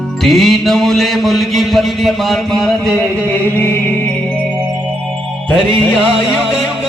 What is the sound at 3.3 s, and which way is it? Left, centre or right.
Music, left.